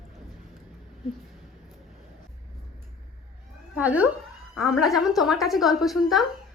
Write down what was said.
দাদু, আমরা যেমন তোমার কাছে গল্প শুনতাম,